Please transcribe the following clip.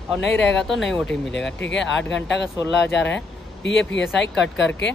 और नहीं रहेगा तो नहीं OT मिलेगा, ठीक है। 8 घंटा का 16,000 है, PF ESI cut करके।